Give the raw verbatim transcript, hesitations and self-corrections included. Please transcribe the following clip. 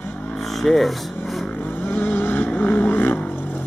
Shit.